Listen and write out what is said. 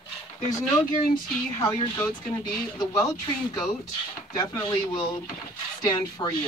There's no guarantee how your goat's going to be. The well-trained goat definitely will stand for you.